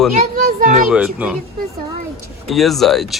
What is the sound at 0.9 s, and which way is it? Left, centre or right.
Speech, centre.